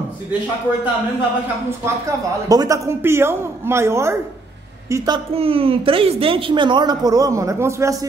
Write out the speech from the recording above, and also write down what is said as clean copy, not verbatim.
Se deixar cortar mesmo, vai baixar pra uns 4 cavalos. O bagulho tá com um peão maior e tá com 3 dentes menor na coroa, mano. É como se tivesse